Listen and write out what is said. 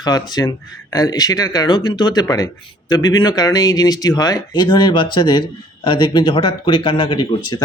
খাওয়াচ্ছেন, সেটার কারণেও কিন্তু হতে পারে। তো বিভিন্ন কারণে এই জিনিসটি হয়। এই ধরনের বাচ্চাদের দেখবেন যে হঠাৎ করে কান্নাকাটি করছে।